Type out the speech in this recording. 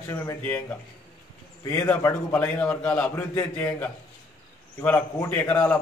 సంక్షేమమే ధ్యేయంగా, పేద బడుగు బలహీన వర్గాల అభివృద్ధి ధ్యేయంగా ఇవాళ కోటి ఎకరాల.